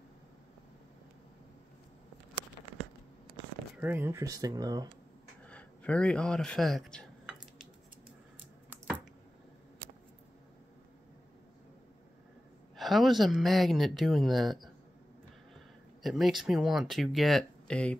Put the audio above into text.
Very interesting, though. Very odd effect. How is a magnet doing that? It makes me want to get a